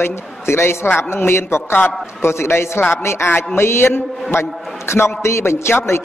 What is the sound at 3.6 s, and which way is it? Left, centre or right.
A woman's voice, left.